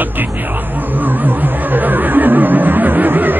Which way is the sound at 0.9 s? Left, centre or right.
Right.